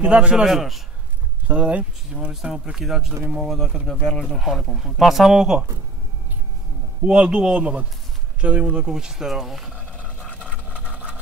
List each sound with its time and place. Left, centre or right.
0.0 s a man's voice: right
0.5 s speech: centre
1.5 s a man's voice: right
2.1 s speech: centre
3.3 s speech: centre
4.2 s speech: centre
7.0 s a man's voice: right
8.8 s speech: centre
10.4 s a sound: right